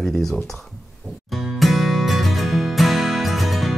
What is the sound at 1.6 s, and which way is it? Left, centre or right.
Music, centre.